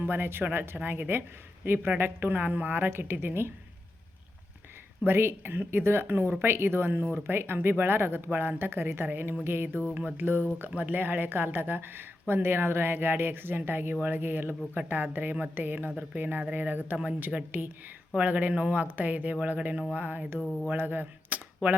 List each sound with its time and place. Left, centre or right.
0.0 s speech: right
5.0 s speech: right
10.7 s speech: right
20.4 s a sound: centre
20.7 s speech: right